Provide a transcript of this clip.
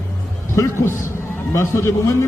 풀코스 마스터즈 부문.